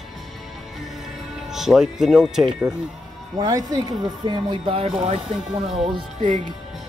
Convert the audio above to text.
It's like the Notaker. When I think of a family Bible, I think one of those big